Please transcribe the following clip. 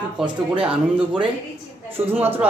খুব কষ্ট করে আনন্দ করে শুধুমাত্র।